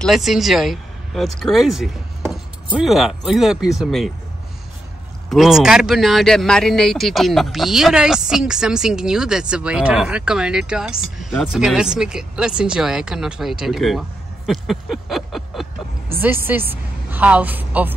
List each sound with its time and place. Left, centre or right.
0.0 s speech: centre
5.3 s a woman's voice: centre